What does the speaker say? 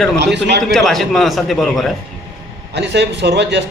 म्हणतो तुम्ही तुमच्या भाषेत म्हणत असाल ते बरोबर आहे. आणि साहेब, सर्वात जास्त.